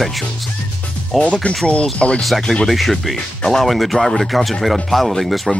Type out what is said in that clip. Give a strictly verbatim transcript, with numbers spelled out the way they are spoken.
Essentials. All the controls are exactly where they should be, allowing the driver to concentrate on piloting this remote.